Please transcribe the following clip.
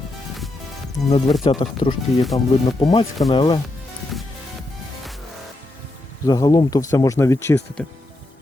На дверцятах трошки є там видно помацькане, але загалом то все можна відчистити.